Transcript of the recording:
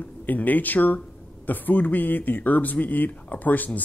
In nature, the food we eat, the herbs we eat, a person's